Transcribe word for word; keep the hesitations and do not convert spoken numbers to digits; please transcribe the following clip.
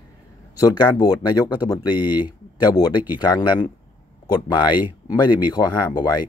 ส่วนการโหวตนายกรัฐมนตรีจะโหวตได้กี่ครั้งนั้น กฎหมายไม่ได้มีข้อห้ามเอาไว้